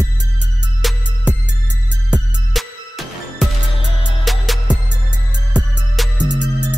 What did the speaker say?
(no speech)